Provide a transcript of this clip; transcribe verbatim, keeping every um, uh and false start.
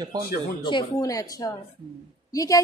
Chiffon है। अच्छा, ये क्या?